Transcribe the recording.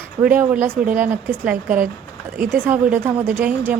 Video आवडल्यास व्हिडिओला नक्कीच लाईक करा. इथेच हा व्हिडिओ थांबवते. जय हिंद, जय.